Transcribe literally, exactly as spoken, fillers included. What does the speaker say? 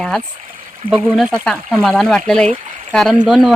आज बघूनच असा समाधान वाटलेलं आहे, कारण दोन.